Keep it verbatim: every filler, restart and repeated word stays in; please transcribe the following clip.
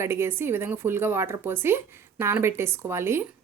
కడిగేసి ఈ విధంగా ఫుల్గా వాటర్ పోసి నానబెట్టేసుకోవాలి.